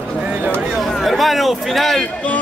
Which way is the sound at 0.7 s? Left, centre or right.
Centre.